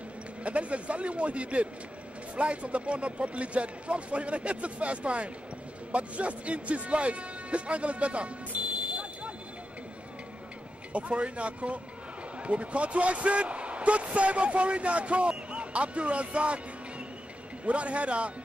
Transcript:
And that is exactly what he did. Flight of the ball not properly judged, drops for him and hits it first time. But just inches right. This angle is better. Ofori Nyarko will be called to action. Good save, Ofori Nyarko. Abdul Razak with that header.